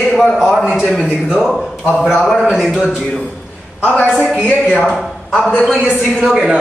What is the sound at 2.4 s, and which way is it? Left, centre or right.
Speech, centre.